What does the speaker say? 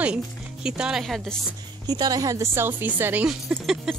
He thought I had this. He thought I had the selfie setting.